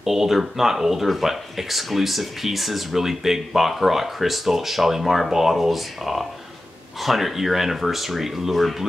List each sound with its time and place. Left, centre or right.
0.0 s speech: centre